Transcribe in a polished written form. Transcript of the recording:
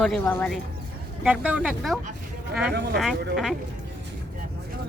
ওরে বাবা রে, ডাক দাও, ডাক দাও, আয় আয় আয়।